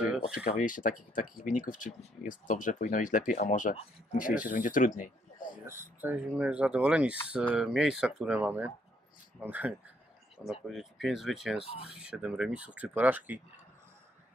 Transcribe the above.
Oczekiwaliście takich wyników, czy jest dobrze, powinno być lepiej, a może myśleliście, że będzie trudniej? Jesteśmy zadowoleni z miejsca, które mamy. Mamy, można powiedzieć, 5 zwycięstw, 7 remisów, 3 porażki.